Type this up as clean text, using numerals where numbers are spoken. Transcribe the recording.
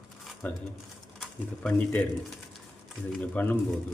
இதை பண்ணிகிட்டே இருங்க. இதை இங்கே பண்ணும்போது.